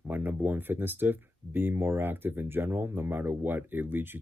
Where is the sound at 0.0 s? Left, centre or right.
Right.